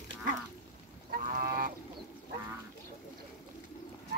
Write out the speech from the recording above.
(no speech)